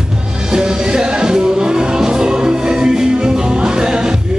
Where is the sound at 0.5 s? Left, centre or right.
Centre.